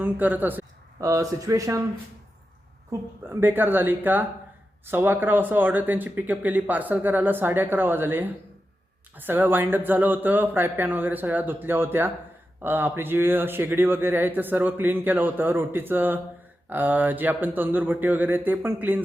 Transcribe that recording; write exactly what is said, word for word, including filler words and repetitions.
करत असेल. सिच्युएशन खूप बेकार झाली का सव्वा अकरा वाजता ऑर्डर त्यांची पिकअप केली, पार्सल करायला साडे अकरा वाजले. सगळं वाइंडअप झालं होतं. फ्राय पॅन वगैरे सगळ्या धुतल्या होत्या. अं, आपली जी शेगडी वगैरे आहे ते सर्व क्लीन केलं होतं. रोटीचं अं, जे आपण तंदूर भट्टी वगैरे ते पण क्लीन.